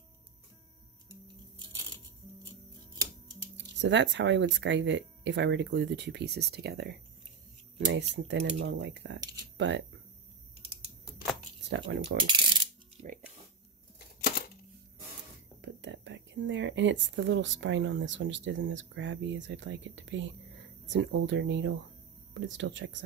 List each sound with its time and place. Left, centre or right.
3.5 s speech: right
9.2 s a sound: centre
9.6 s speech: right
11.7 s speech: right
12.2 s coin: centre
13.9 s a sound: left
15.6 s speech: right